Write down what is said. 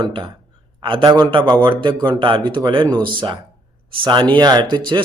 ঘন্টা, আধা ঘন্টা বা অর্ধেক ঘন্টা আরবিতে বলে নুসা। সানিয়া অর্থ হচ্ছে।